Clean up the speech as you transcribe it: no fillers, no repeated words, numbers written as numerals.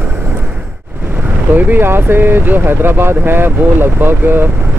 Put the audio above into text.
तो ये भी यहाँ से जो हैदराबाद है वो लगभग